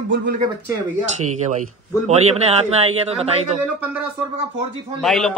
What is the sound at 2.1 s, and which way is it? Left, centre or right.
A man's voice, right.